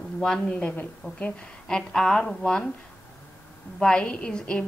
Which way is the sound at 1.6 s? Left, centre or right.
Centre.